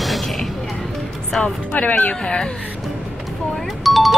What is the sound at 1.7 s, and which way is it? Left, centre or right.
Speech, left.